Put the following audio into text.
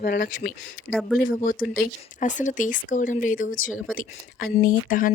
వరలక్ష్మి. డబ్బులు ఇవ్వబోతుంటే అసలు తీసుకోవడం లేదు జగపతి. అన్నీ తానే.